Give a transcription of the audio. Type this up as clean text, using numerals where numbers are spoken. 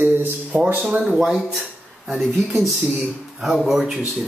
Is porcelain white, and if you can see how gorgeous it